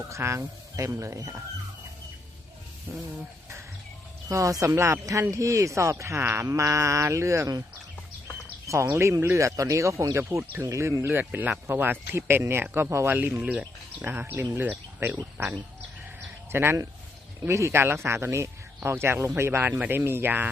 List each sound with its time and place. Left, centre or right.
0.1 s speech: right
2.9 s speech: right
4.3 s speech: right
8.6 s speech: right
11.2 s speech: right
13.1 s speech: centre
14.2 s speech: right
14.6 s speech: right